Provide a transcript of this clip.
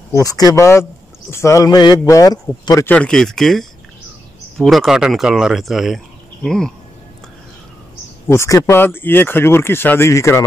उसके बाद साल में एक बार ऊपर चढ़ के इसके पूरा कांटा निकालना रहता है। उसके बाद ये खजूर की शादी भी कराना।